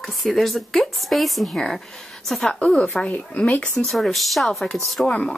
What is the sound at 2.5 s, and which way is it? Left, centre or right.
Speech, left.